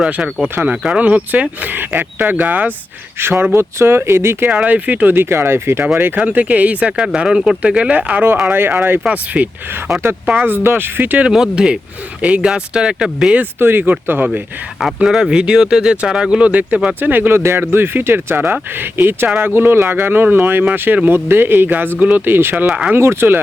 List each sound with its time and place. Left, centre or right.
0.4 s speech: right
3.2 s speech: right
4.4 s speech: right
5.1 s speech: right
6.1 s speech: right
8.4 s speech: right
9.0 s speech: right
10.3 s speech: right
11.2 s speech: centre
13.6 s speech: right
15.0 s speech: centre; by 22.2 s right
22.3 s speech: right
22.5 s speech: centre
23.0 s speech: right